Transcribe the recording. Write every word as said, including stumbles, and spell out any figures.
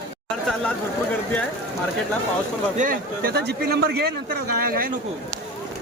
चालला, आज भरपूर गर्दी आहे मार्केटला, पाऊस पण भरपूर लागतोय. त्याचा जीपे नंबर घे, नंतर गाय गाय नको.